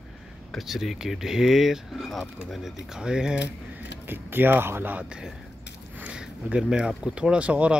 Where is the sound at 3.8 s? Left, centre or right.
Right.